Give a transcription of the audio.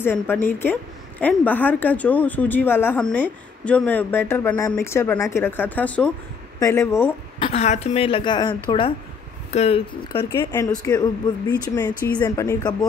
And paneer के। And बाहर का जो सूजी वाला हमने जो बैटर बना, मिक्सचर बना के रखा था, सो पहले वो हाथ में लगा थोड़ा करके एंड उसके बीच में चीज़ एंड पनीर का बॉल।